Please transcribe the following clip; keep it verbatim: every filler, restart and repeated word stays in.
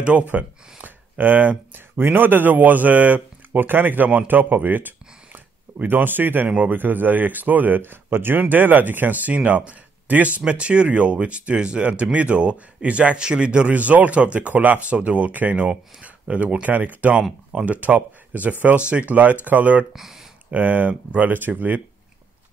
Open. Uh, we know that there was a volcanic dome on top of it. We don't see it anymore because it exploded. But during daylight, you can see now this material, which is at the middle, is actually the result of the collapse of the volcano, uh, the volcanic dome on the top is a felsic, light colored, uh, relatively.